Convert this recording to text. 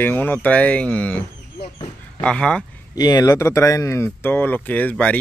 En uno traen, ajá, y en el otro traen todo lo que es varilla.